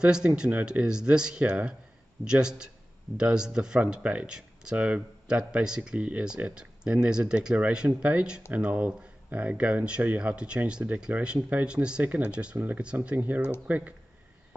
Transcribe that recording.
First thing to note is this here just does the front page. So that basically is it. Then there's a declaration page, and I'll go and show you how to change the declaration page in a second. I just want to look at something here real quick.